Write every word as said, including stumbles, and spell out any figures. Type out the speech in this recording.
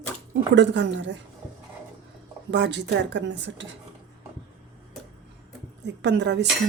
उकडत घालणार आहे भाजी तयार करण्यासाठी एक पंधरा वीस मिनिट.